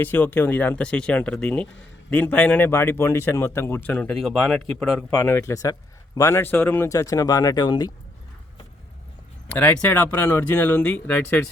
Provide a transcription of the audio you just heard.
చేసి ఓకే ఉంది. ఇది అంతా శశి అంటారు దీన్ని. దీనిపైననే బాడీ ఫౌండేషన్ మొత్తం కూర్చొని ఉంటుంది. ఇక బానట్కి ఇప్పటివరకు పాన పెట్టలేదు sir. Bonnet showroom నుంచి వచ్చిన బానటే ఉంది. Right side apron original ఉంది. Right side.